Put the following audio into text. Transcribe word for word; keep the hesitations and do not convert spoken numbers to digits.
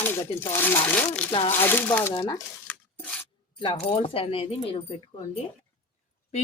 కట్టిన తోరణాలు ఇట్లా అడుగు బాగాన ఇట్లా హోల్స్ అనేది మీరు పెట్టుకోండి.